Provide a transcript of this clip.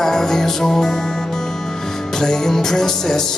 5 years old, playing princess.